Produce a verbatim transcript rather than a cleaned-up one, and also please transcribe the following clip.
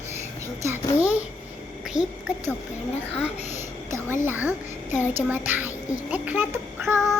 หลังจากนี้ คลิปก็จบแล้วนะคะ แต่วันหลังเราจะมาถ่ายอีกนะคะทุกคน